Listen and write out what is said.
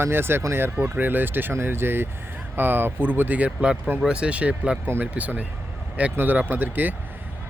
আমি আছি এখন এয়ারপোর্ট রেলওয়ে স্টেশনের যে পূর্ব দিকের প্ল্যাটফর্ম রয়েছে, সেই প্ল্যাটফর্মের পিছনে। এক নজর আপনাদেরকে।